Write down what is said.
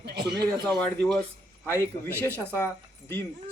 सुमेध याचा वाढदिवस हा एक विशेष असा दिन.